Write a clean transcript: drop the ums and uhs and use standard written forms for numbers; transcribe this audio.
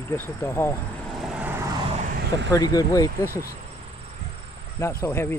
Just at the haul some pretty good weight. This is not so heavy.